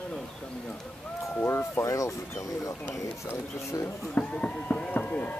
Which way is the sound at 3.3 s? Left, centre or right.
Left.